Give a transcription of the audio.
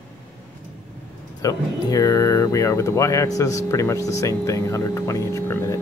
So here we are with the y-axis, pretty much the same thing, 120 inch per minute.